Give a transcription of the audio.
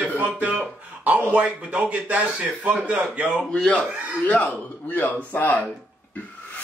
Fucked up. I'm white, but don't get that shit fucked up, yo. We up. We out. We outside.